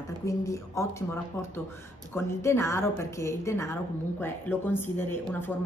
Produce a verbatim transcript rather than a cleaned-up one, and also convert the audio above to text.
Quindi ottimo rapporto con il denaro, perché il denaro comunque lo consideri una forma